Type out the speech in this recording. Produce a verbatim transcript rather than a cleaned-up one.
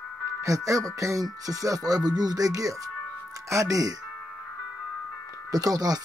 has ever came successful, ever used their gift. I did. Because I